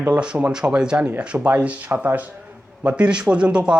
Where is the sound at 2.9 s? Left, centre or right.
Centre.